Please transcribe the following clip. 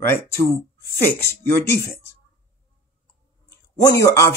right, to fix your defense. One of your options.